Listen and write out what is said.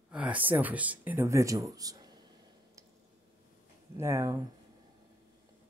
Selfish individuals. Now,